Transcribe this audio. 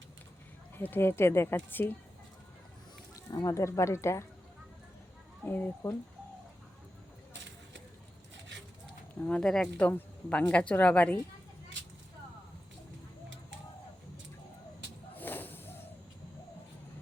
হেঁটে হেঁটে দেখাচ্ছি আমাদের বাড়িটা। এই দেখুন, আমাদের একদম ভাঙ্গাচোরা বাড়ি।